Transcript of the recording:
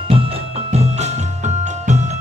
(no speech)